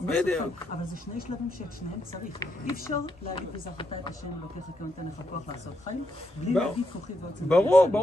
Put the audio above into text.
בדיוק. אבל זה שני שלבים שאת שניהם צריך. אי אפשר להגיד וזכרת את השם אלוקיך כי הוא נותן לך כוח לעשות חיל, בלי להגיד כוחי ועוצם. ברור.